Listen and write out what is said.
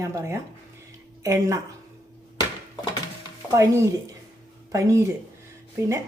ഞാൻ പറയാം. എണ്ണ, പനീര്, പിന്നെ.